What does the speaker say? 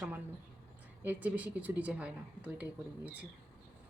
সামান্য, এর চেয়ে বেশি কিছু ডিজাইন হয় না, তো এটাই করে দিয়েছি।